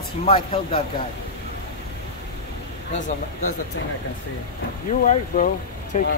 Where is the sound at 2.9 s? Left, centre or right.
Left.